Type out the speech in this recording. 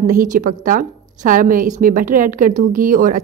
नहीं चिपकता। सारा मैं इसमें बटर ऐड कर दूँगी और।